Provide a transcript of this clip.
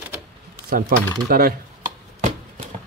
Sản phẩm của chúng ta đây.